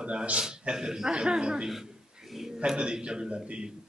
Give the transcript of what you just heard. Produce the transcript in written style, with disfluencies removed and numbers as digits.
Adás 7. kerületi.